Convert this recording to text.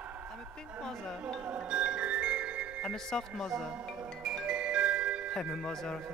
I'm a pink mother. I'm a soft mother. I'm a mother of